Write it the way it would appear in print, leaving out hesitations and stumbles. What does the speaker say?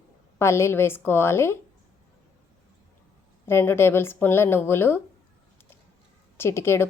పల్లీలు వేసుకోవాలి. 2 టేబుల్ స్పూన్ల నువ్వులు, చిటికెడు.